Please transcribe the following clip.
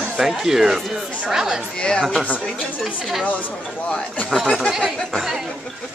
Thank you. Cinderella's. Yeah, we visited Cinderella's home a lot.